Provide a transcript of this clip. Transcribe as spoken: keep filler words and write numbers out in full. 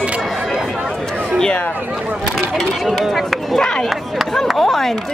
Yeah. Guys, come on.